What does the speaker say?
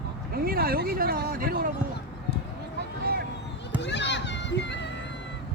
영민아, 여기잖아. 내려오라고.